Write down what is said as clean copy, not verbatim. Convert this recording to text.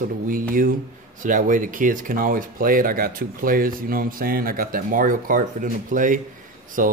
The Wii U, so that way the kids can always play it. I got two players, you know what I'm saying? I got that Mario Kart for them to play. So.